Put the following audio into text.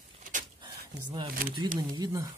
Не знаю, будет видно, не видно.